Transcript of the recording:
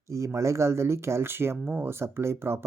ಈ ಮಳೆಗಾಲದಲ್ಲಿ calcium supply proper.